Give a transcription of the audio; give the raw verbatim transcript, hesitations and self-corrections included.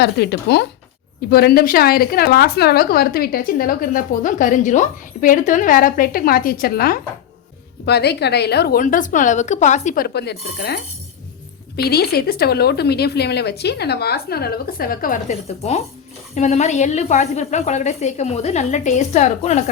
வறுத்து விட்டுப்போம். இப்போ ரெண்டு நிமிஷம் ஆயிருக்கு. நான் வாசனை அளவுக்கு வறுத்து விட்டாச்சு. இந்த அளவுக்கு இருந்தால் போதும், கரிஞ்சிரும். இப்போ எடுத்து வந்து வேறு பிளேட்டுக்கு மாற்றி வச்சிடலாம். இப்போ அதே கடாயில் ஒரு ஒன்றரை ஸ்பூன் அளவுக்கு பாசி பருப்பு வந்து எடுத்துருக்கிறேன். இப்போ இதையும் சேர்த்து stove low to medium ஃப்ளேமில் வச்சு நல்லா வாசனை அளவுக்கு செவக்க வறுத்து எடுத்துப்போம். நம்ம இந்த மாதிரி எள்ளு பாசி பருப்புலாம் கொலக்கட்டை சேர்க்கும் போது நல்ல டேஸ்ட்டாக இருக்கும். நல்லா.